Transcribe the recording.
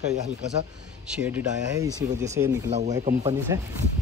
ये हल्का सा शेडेड आया है, इसी वजह से ये निकला हुआ है कंपनी से।